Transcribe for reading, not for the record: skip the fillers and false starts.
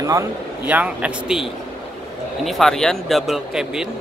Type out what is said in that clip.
Xenon yang XT. Ini varian double cabin.